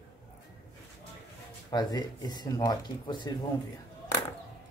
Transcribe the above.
Fazer esse nó aqui que vocês vão ver.